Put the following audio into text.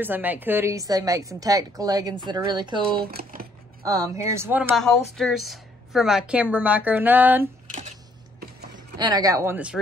They make hoodies. They make some tactical leggings that are really cool. Here's one of my holsters for my Kimber Micro 9. And I got one that's